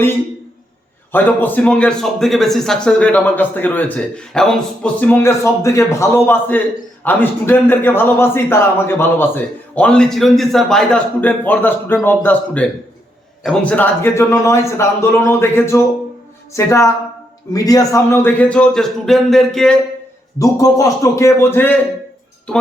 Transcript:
হয়তো পশ্চিমবঙ্গের সব থেকে বেশি সাকসেস রেট আমার কাছ থেকে রয়েছে এবং পশ্চিমবঙ্গের সব থেকে ভালোবাসে, আমি স্টুডেন্টদেরকে ভালোবাসি, তারা আমাকে ভালোবাসে। Only Chiranjit sir, by the student, for the student, of the student. এবং সেটা আজকের জন্য নয়, সেটা আন্দোলনও দেখেছো, সেটা মিডিয়ার সামনেও দেখেছো যে স্টুডেন্টদেরকে দুঃখ কষ্ট কে বোঝে।